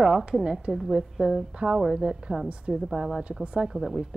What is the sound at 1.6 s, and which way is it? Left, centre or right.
A woman's voice, right.